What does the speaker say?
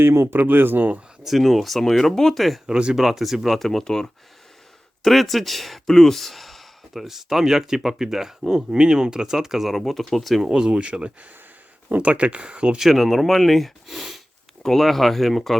Йому приблизно ціну самої роботи, розібрати, зібрати мотор. 30 плюс. Тобто там як типа піде. Ну, мінімум 30 за роботу хлопці йому озвучили. Ну, так як хлопчина нормальний, колега, я йому кажу.